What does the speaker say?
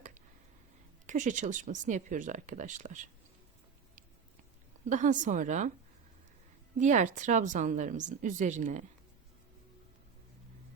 Köşe çalışmasını yapıyoruz arkadaşlar. Daha sonra diğer trabzanlarımızın üzerine.